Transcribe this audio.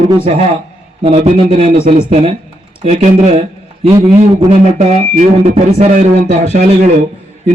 ಸಹ ನಾನು ಅಭಿನಂದನೆಯನ್ನು ಸಲ್ಲಿಸ್ತೇನೆ. ಏಕೆಂದರೆ ಈ ಗುಣಮಟ್ಟ, ಈ ಒಂದು ಪರಿಸರ ಇರುವಂತಹ ಶಾಲೆಗಳು.